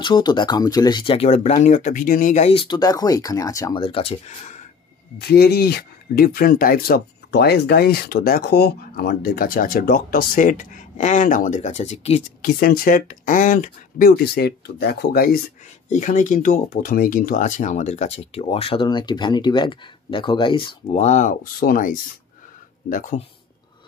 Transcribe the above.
তো দেখো, আমি চলে এসেছি একেবারে ব্র্যান্ড নিউ একটা ভিডিও নিয়ে গাইস। তো দেখো, এখানে আছে আমাদের কাছে very different types of toys guys. তো দেখো, আমাদের কাছে আছে doctor set and আমাদের কাছে আছে kitchen set and beauty set. তো দেখো গাইস, এইখানে কিন্তু প্রথমেই কিন্তু আছে আমাদের কাছে একটি অসাধারণ একটি ভ্যানিটি ব্যাগ। দেখো guys, wow, so nice. দেখো।